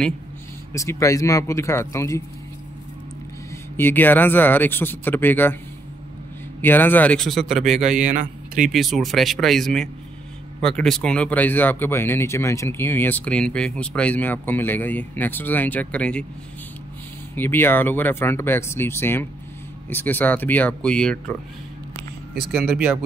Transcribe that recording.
इसकी प्राइस मैं आपको दिखाता हूँ जी। ये 11,170 रुपये का, 11,170 रुपये का ये है ना 3 piece suit fresh price में। बाकी डिस्काउंट प्राइस आपके भाई ने नीचे मेंशन की हुई है स्क्रीन पे, उस प्राइस में आपको मिलेगा ये। Next design check करें जी, ये भी ऑल ओवर है, front back sleeve same. इसके साथ भी आपको ये, इसके अंदर भी आपको।